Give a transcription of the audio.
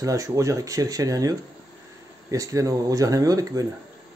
Mesela şu ocak ikişer ikişer yanıyor. Eskiden o ocak ne ki böyle.